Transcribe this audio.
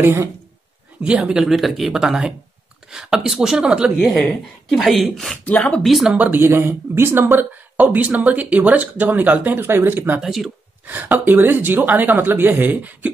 हैं, ये हमें कैलकुलेट करके बताना है। अब इस क्वेश्चन का मतलब ये है कि भाई यहां पर 20 नंबर दिए गए हैं, 20 नंबर और 20 नंबर के एवरेज जब हम निकालते हैं तो उसका एवरेज कितना आता है, 0। अब एवरेज 0 आने का मतलब यह है कि